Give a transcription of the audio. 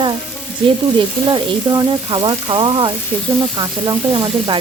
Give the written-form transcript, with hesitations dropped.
যেহেতু রেগুলার এই ধরনের খাবার খাওয়া হয়, সেজন্য কাঁচা লঙ্কাই আমাদের বাড়ি।